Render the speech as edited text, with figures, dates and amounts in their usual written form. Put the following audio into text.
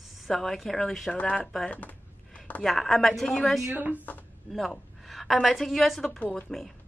So I can't really show that, but yeah, I might take you guys to the, no. I might take you guys to the pool with me.